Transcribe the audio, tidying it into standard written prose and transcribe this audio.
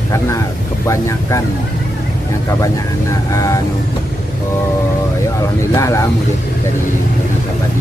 Karena kebanyakan, yang kebanyakan, anu, oh, ya alhamdulillah lah murid dari Naqsyabandi.